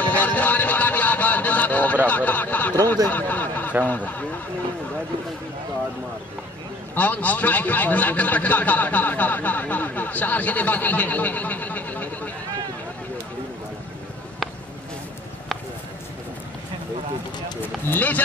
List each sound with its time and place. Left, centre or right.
0.0 s music: left
2.0 s a man's voice: left
7.0 s a man's voice: left
17.6 s a man's voice: left